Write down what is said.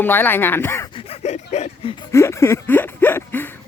น้อยรายงาน